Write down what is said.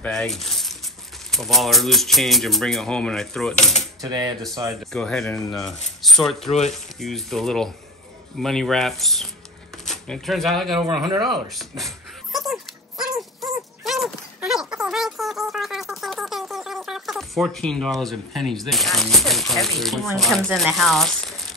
Bag of all our loose change and bring it home, and I throw it in. Today I decided to go ahead and sort through it, use the little money wraps, and it turns out I got over $100. $14 in pennies there. Gosh, heavy. One comes in the house.